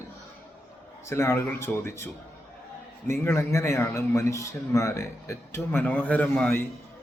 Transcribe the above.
ചില ആളുകൾ ചോദിച്ചു, നിങ്ങൾ എങ്ങനെയാണ് മനുഷ്യന്മാരെ ഏറ്റവും മനോഹരമായി